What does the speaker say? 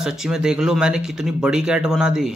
सच्ची में देख लो मैंने कितनी बड़ी कैट बना दी।